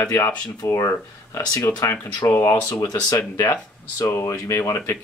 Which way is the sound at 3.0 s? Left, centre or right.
Left.